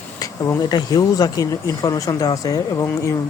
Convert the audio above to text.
এবং এটা হিউজ আর কি ইনফরমেশন দেওয়া আছে এবং।